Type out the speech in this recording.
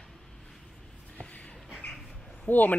Huomenna.